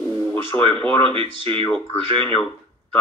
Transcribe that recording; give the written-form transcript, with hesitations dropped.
U svojoj porodici i u okruženju.